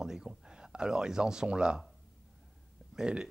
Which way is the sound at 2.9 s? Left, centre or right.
Centre.